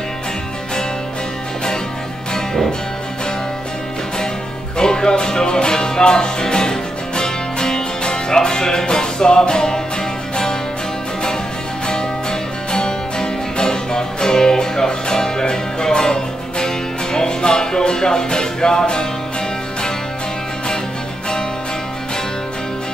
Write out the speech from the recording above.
Kochać to nie znaczy zawsze to samo. Można kochać tak lekko, można kochać bez granic.